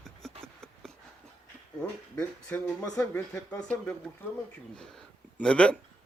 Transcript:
Oğlum sen olmasan, ben tek kalsam ben kurtulamam ki bundan. Neden?